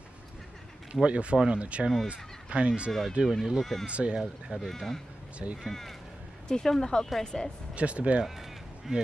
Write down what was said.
What you'll find on the channel is paintings that I do, and you look at and see how they're done. So you can... Do you film the whole process? Just about, yeah.